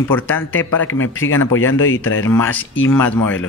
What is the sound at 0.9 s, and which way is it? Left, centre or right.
Speech, left.